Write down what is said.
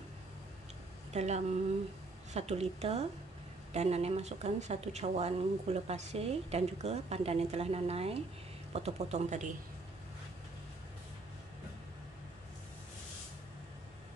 Dalam 1 liter, dan Nanai masukkan 1 cawan gula pasir dan juga pandan yang telah Nanai potong-potong tadi.